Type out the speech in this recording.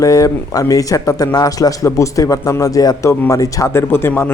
আমি এই সাইডটাতে না আসলে আসলে বুঝতেই পারতাম না যে এত মানে ছাদের প্রতি মানুষ।